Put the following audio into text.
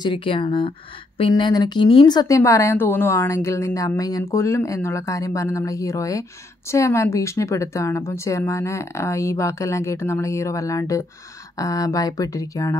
പിന്നെ നിനക്ക് ഇനിയും സത്യം പറയാൻ തോന്നുവാണെങ്കിൽ നിന്റെ അമ്മയെ ഞാൻ കൊല്ലും എന്നുള്ള കാര്യം പറഞ്ഞ് നമ്മളെ ഹീറോയെ ചെയർമാൻ ഭീഷണിപ്പെടുത്തുകയാണ്. അപ്പം ചെയർമാനെ ഈ വാക്കെല്ലാം കേട്ട് നമ്മളെ ഹീറോ വല്ലാണ്ട് ഭയപ്പെട്ടിരിക്കുകയാണ്.